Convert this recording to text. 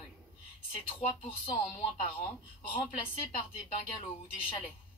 C'est 3% en moins par an, remplacés par des bungalows ou des chalets.